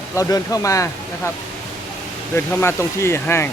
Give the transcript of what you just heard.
เราเดินเข้ามานะครับ เดินเข้ามาตรงที่ห้าง